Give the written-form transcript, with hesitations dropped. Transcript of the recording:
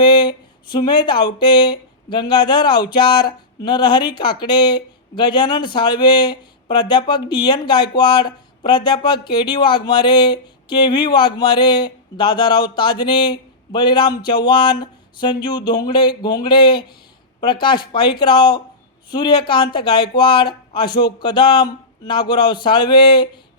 Sumedh Awate, Gangadhar Avchar, Narhari Kakade, Gajanan Salve, प्राध्यापक DN Gaikwad, प्राध्यापक KD Waghmare, KV Waghmare, Dadarao Tajne, Baliram Chavan, Sanjeev Dhongade Ghongade, Prakash Paikrao, Suryakant Gaikwad, Ashok Kadam, Nagorao Salve.